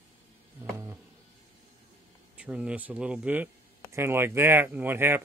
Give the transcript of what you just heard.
Turn this a little bit, kind of like that, and what happens.